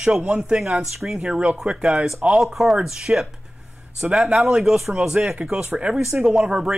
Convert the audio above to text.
Show one thing on screen here real quick, guys. All cards ship. So that not only goes for Mosaic, it goes for every single one of our breaks.